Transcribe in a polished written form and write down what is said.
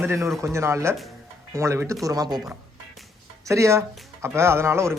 வந்துட்டு இன்னொரு கொஞ்ச நாளில் உங்களை விட்டு தூரமாக போகிறான். சரியா? அப்போ அதனால் ஒரு